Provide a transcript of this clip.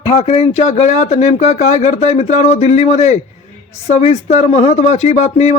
ठाकरेंच्या गळ्यात नेमकं काय घडतंय मित्रांनो दिल्लीमध्ये, सविस्तर महत्त्वाची बातमी.